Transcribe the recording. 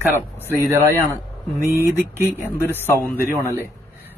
നമസ്കാരം, ശ്രീധറായാണ്. നീതിക്ക് എന്തൊരു സൗന്ദര്യമാണല്ലേ.